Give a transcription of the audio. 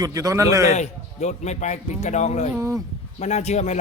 ยุดอยู่ตรงนั้นเลย หยุดไม่ไปปิดกระดองเลย มันน่าเชื่อไหม